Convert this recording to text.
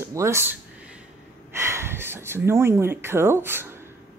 Worse. So it's annoying when it curls.